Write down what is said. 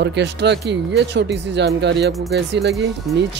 Orchestra की ये छोटी सी जानकारी आपको कैसी लगी, नीचे।